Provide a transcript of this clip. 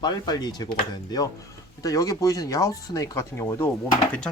빨리빨리 제거가 되는데요. 일단 여기 보이시는 이 house snake 같은 경우에도 몸이 괜찮.